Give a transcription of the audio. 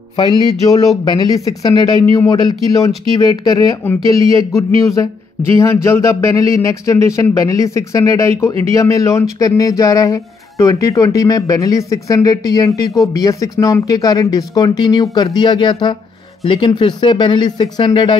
Finally जो लोग Benelli 600i new model की लॉन्च की वेट कर रहे हैं उनके लिए गुड न्यूज़ है। जी हाँ, जल्द अब Benelli next generation Benelli 600i को इंडिया में लॉन्च करने जा रहा है। 2020 में बेनेली 600 TNT को BS6 norm के कारण डिसकंटिन्यू कर दिया गया था, लेकिन फिर से बेनेली 600i।